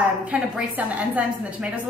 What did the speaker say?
Kind of breaks down the enzymes in the tomatoes a